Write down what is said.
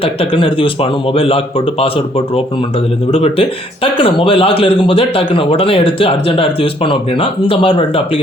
டக் டக்குன்னு எடுத்து யூஸ் பண்ணணும். மொபைல் லாக் போட்டு பாஸ்வேர்டு போட்டு ஓப்பன் பண்ணுறதுலேருந்து விடுபட்டு டக்குன்னு மொபைல் லாக்கில் இருக்கும்போதே டக்குன்னு உடனே எடுத்து அர்ஜென்ட்டாக எடுத்து யூஸ் பண்ணோம் அப்படின்னா இந்த மாதிரி ரெண்டு அப்ளிகேஷன்.